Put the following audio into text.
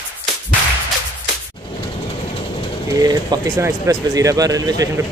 ये Pakistan express Wazirabad railway station पर।